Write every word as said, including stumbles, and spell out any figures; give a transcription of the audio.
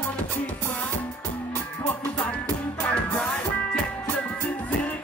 Wanna keep right. What cause I can that right. Jack.